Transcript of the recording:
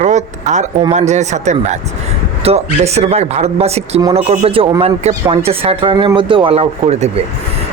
ভারত আর ওমানের সাথে ম্যাচ। তো বেশিরভাগ ভারতবাসী কী মনে করবে যে ওমানকে 50-60 রানের মধ্যে অল আউট করে দেবে।